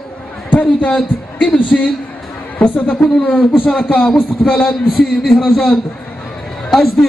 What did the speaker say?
تارودانت إملشيل، وستكون المشاركة مستقبلا في مهرجان أجدير.